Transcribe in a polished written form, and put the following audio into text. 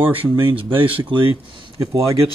Means basically if y gets